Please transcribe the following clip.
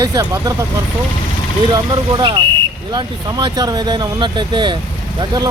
దేశ భద్రత కొరకు మీరు అందరూ కూడా ఇలాంటి సమాచారం ఏదైనా ఉన్నట్టయితే దగ్గరలో.